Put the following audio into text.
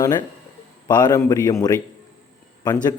பாரம்பரிய முறை. பஞ்ச.